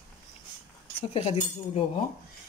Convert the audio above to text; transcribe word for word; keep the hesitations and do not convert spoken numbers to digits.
صافي غادي نزولوها.